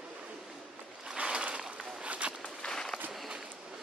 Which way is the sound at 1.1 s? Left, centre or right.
Right.